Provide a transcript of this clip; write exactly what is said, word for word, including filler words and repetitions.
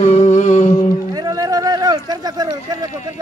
Erol, Erol, Erol, kerja, Erol, kerja, kerja.